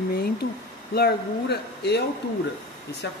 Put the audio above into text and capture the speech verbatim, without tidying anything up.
Largura e altura. Esse